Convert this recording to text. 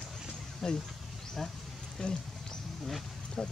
អីហ៎? អី។